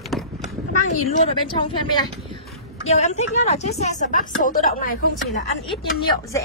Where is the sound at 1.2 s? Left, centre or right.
Centre.